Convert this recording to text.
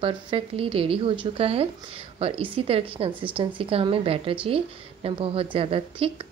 Perfectly ready हो चुका है। और इसी तरह की कंसिस्टेंसी का हमें बैटर चाहिए, ना बहुत ज़्यादा थिक।